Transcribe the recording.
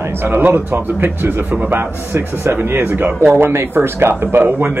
And a lot of times the pictures are from about 6 or 7 years ago. Or when they first got the boat. Or when